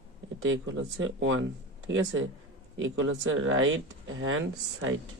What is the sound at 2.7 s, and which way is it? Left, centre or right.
Speech, right.